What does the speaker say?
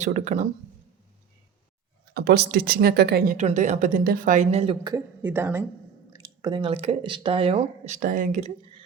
കൊടുക്കണം. അപ്പോൾ സ്റ്റിച്ചിങ് ഒക്കെ കഴിഞ്ഞിട്ടുണ്ട്. അപ്പോൾ ഇതിന്റെ ഫൈനൽ ലുക്ക് ഇതാണ്. അപ്പോൾ നിങ്ങൾക്ക് ഇഷ്ടമായോ? ഇഷ്ടമായെങ്കിൽ